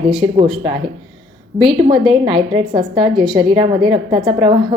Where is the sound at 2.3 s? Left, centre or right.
Centre.